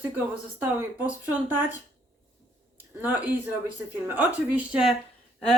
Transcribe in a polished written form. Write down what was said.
Tylko zostało mi posprzątać. No i zrobić te filmy. Oczywiście.